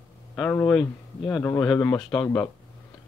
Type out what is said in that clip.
I don't really have that much to talk about.